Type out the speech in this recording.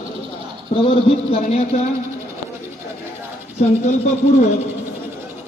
प्रवर्धित करण्याचा संकल्पपूर्वक.